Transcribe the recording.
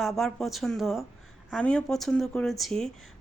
বাবার পছন্দ, আমিও পছন্দ করেছি।